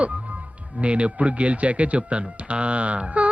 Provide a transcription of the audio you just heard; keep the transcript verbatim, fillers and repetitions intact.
నేను ఎప్పుడు గెలిచాకే చెప్తాను. ఆ.